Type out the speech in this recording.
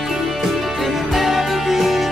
And you'll never be.